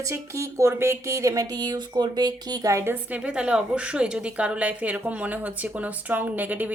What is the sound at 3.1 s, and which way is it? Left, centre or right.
A woman's voice, centre.